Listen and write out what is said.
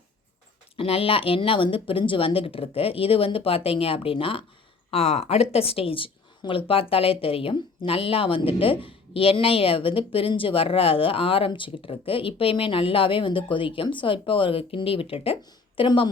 நல்லா எண்ணெய் வந்து பிரிஞ்சு வந்துக்கிட்டு இருக்குது. இது வந்து பார்த்தீங்க அப்படின்னா அடுத்த ஸ்டேஜ் உங்களுக்கு பார்த்தாலே தெரியும். நல்லா வந்துட்டு எண்ணெயை வந்து பிரிஞ்சு வர்றது ஆரம்பிச்சுக்கிட்டு இருக்குது. இப்போயுமே நல்லாவே வந்து கொதிக்கும். ஸோ இப்போ ஒரு கிண்டி விட்டுட்டு திரும்ப.